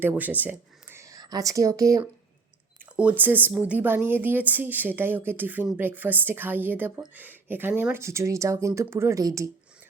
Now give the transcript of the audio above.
বসেছে। আজকে ওকে ওটসের স্মুদি বানিয়ে দিয়েছি, সেটাই ওকে টিফিন ব্রেকফাস্টে খাইয়ে দেবো। এখানে আমার খিচুড়িটাও কিন্তু পুরো রেডি।